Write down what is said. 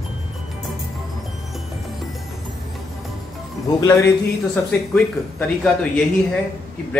भूख लग रही थी तो सबसे क्विक तरीका तो यही है कि।